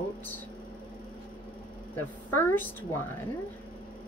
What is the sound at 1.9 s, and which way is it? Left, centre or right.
Speech, centre.